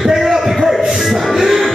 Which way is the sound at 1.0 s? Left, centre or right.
Centre.